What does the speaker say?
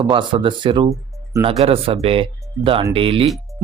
ಸದಸ್ಯರು, ನಗರಸಭೆ, ದಾಂಡೇಲಿ.